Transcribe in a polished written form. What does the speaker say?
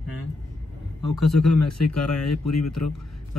ہیں۔ اوکھا سوکھا میں ایکسرسائز کر آیا جی پوری مترو۔